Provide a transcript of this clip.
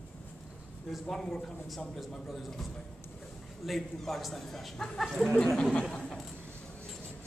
There's one more coming someplace, my brother's on his way. Late in Pakistani fashion.